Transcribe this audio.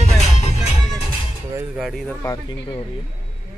तो गाइस गाड़ी इधर पार्किंग पे हो रही है।